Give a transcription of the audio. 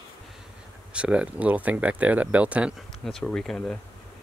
So that little thing back there, that bell tent, that's where we kind of